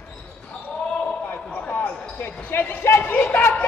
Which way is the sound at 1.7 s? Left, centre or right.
Left.